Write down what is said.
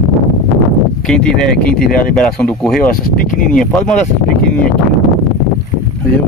Quem tiver a liberação do correio, ó, essas pequenininhas, pode mandar essas pequenininhas aqui, viu?